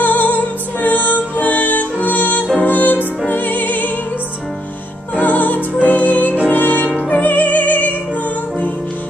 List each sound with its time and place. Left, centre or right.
0.0 s music: left
5.1 s music: left